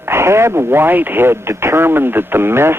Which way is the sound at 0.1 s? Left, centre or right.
Right.